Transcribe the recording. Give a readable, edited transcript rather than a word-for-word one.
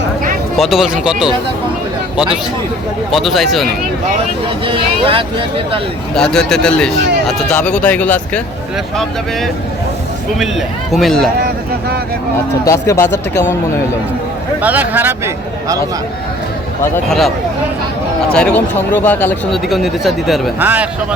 কত বলছেন? কত কত কত চাইছে উনি? 43। আচ্ছা, যাবে কোথায় এগুলো আজকে? সব যাবে কুমিল্লা। কুমিল্লা। আচ্ছা, তো আজকে বাজারটা কেমন মনে হলো? বাজার খারাপই, ভালো না। বাজার খারাপ। আচ্ছা, এরকম সংগ্রহ বা কালেকশন যদি কেউ নিতে চায় দিতে পারবেন? হ্যাঁ, 100।